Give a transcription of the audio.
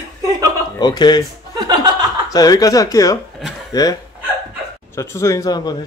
오케이. 자, 여기까지 할게요. 예. 자, 추석 인사 한번 해.